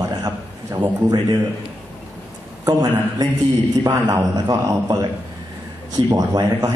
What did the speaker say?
นะครับจากวง Groove Rider ก็มาเล่นที่บ้านเราแล้วก็เอาเปิด คีย์บอร์ดไว้แล้วก็